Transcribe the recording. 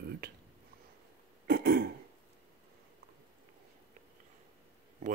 What?